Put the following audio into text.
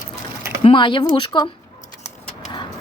Має вушко.